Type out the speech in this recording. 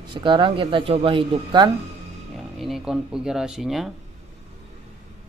Sekarang kita coba hidupkan. Ya, ini konfigurasinya.